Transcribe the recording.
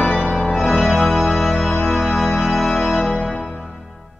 (no speech)